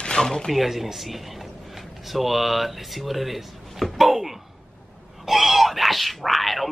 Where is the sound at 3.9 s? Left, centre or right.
Centre.